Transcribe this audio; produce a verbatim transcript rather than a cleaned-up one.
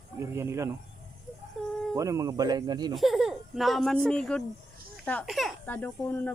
Area nila, no. Wala yung mga balay ganhi, no. Naaman mi gud ta tado kuno na.